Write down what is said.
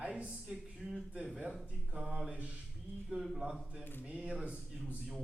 Eisgekühlte, vertikale, spiegelglatte Meeresillusion.